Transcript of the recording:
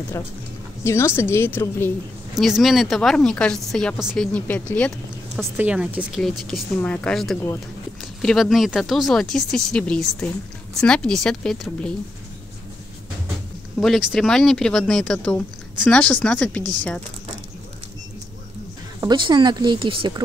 99 рублей. Неизменный товар, мне кажется, я последние 5 лет постоянно эти скелетики снимаю каждый год. Переводные тату золотистые, серебристые. Цена 55 рублей. Более экстремальные переводные тату. Цена 16,50. Обычные наклейки все.